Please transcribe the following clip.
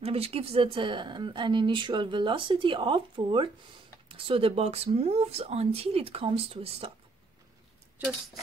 which gives it an initial velocity upward, so the box moves until it comes to a stop. Just